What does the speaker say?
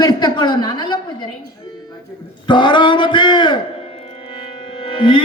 ತಕೊಳ್ಳೋ ನಾನಲ್ಲ ಪೂಜಾರಿ. ತಾರಾಮತಿ.